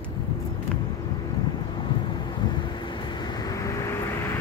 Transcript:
(no speech)